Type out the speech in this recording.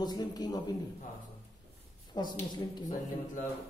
Muslim king of India. हाँ sir. First Muslim king. Sir ने मतलब।